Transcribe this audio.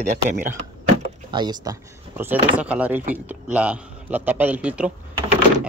De aquí, mira, ahí está. Procedes a jalar el filtro, la tapa del filtro.